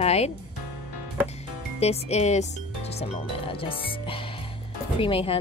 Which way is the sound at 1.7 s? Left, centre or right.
Centre.